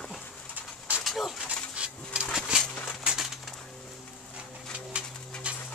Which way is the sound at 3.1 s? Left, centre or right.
Centre.